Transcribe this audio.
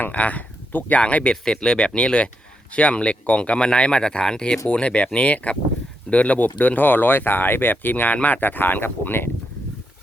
อ่ะทุกอย่างให้เบ็ดเสร็จเลยแบบนี้เลย เชื่อมเหล็กกล่องกำมะไนมาตรฐานเทปูนให้แบบนี้ครับ เดินระบบเดินท่อร้อยสายแบบทีมงานมาตรฐานครับผมเนี่ย